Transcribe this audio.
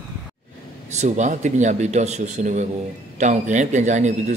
ဆိုပါအသိပညာပေးတော့ရှိုဆွေးနွေးပွဲကို တောင်ခရိုင်ပြန်ကြားရေးနှင့်ပြည်သူ့